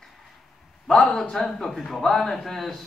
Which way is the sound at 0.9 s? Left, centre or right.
Left.